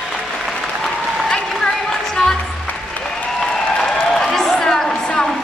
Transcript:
Thank you very much, lads. And this is a song.